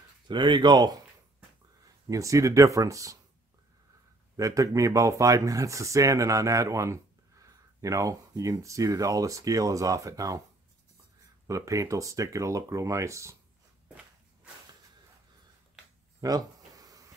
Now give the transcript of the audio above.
So there you go. You can see the difference. That took me about 5 minutes of sanding on that one. You know, you can see that all the scale is off it now. So the paint will stick, it'll look real nice. Well,